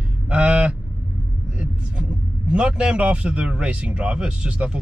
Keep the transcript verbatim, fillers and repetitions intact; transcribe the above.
Uh, it's not named after the racing driver, it's just I thought.